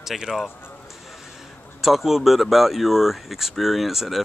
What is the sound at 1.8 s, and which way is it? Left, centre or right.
Speech, centre.